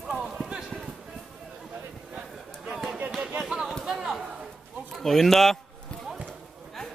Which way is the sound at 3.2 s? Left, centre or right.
Centre.